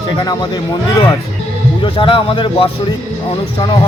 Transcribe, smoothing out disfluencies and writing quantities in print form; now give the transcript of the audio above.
সেখানে আমাদের মন্দিরও আছে। পুজো ছাড়া আমাদের বাৎসরিক অনুষ্ঠানও হয়।